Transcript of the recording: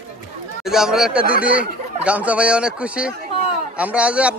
এই যে আমরা একটা দিদি গামছা ভাই অনেক খুশি। আমরা আজ।